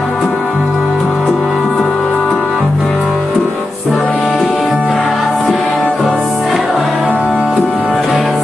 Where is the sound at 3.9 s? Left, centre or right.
Centre.